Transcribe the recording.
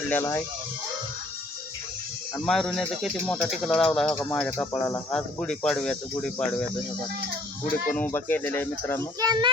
पडलेला आहे. आणि मायरूने तर किती मोठा टिकला लावला हो का माझ्या कपाळाला. आज गुढीपाडव्याचं हो का, गुढी पण उभा केलेला आहे मित्रांनो.